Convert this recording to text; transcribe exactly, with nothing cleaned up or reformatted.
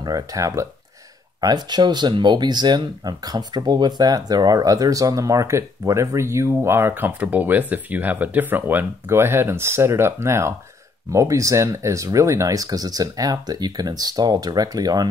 Or a tablet. I've chosen Mobizen. I'm comfortable with that. There are others on the market. Whatever you are comfortable with, if you have a different one, go ahead and set it up now. Mobizen is really nice because it's an app that you can install directly on